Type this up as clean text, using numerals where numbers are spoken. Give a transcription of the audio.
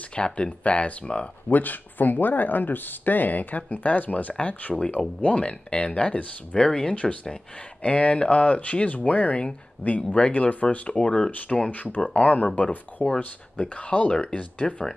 Captain Phasma, which from what I understand, Captain Phasma is actually a woman, and that is very interesting. And she is wearing the regular First Order Stormtrooper armor, but of course the color is different.